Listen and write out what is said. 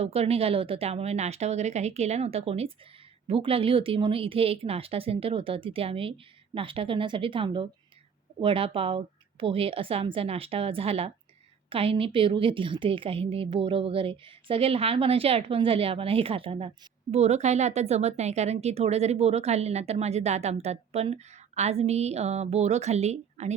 लवकर निघालं होतं, त्यामुळे नाश्ता वगैरे काही केला नव्हता कोणीच. भूक लागली होती म्हणून इथे एक नाश्ता सेंटर होतं, तिथे आम्ही नाश्ता करण्यासाठी थांबलो. वडापाव, पोहे असा आमचा नाश्ता झाला. काहींनी पेरू घेतले होते, काहींनी बोरं वगैरे. सगळे लहानपणाची आठवण झाली आम्हाला हे खाताना. बोरं खायला आता जमत नाही, कारण की थोडं जरी बोरं खाल्ले ना तर माझे दात आंबतात. पण आज मी बोरं खाल्ली आणि.